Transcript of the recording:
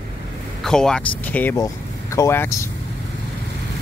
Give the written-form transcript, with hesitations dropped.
Coax cable. Coax.